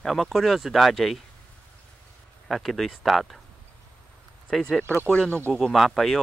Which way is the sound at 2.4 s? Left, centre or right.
Centre.